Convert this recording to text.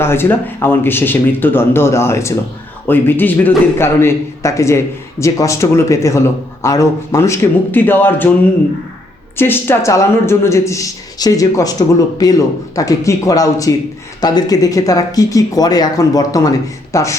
হয়েছিল, এমনকি শেষে মৃত্যুদণ্ডও দেওয়া হয়েছিল। ওই ব্রিটিশ বিরোধীর কারণে তাকে যে যে কষ্টগুলো পেতে হলো, আরও মানুষকে মুক্তি দেওয়ার জন্য চেষ্টা চালানোর জন্য যে সেই যে কষ্টগুলো পেল, তাকে কি করা উচিত, তাদেরকে দেখে তারা কি কি করে এখন বর্তমানে, তার।